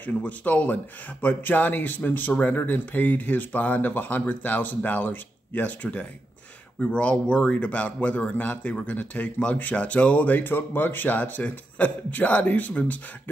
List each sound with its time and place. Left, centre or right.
0.0 s speech: centre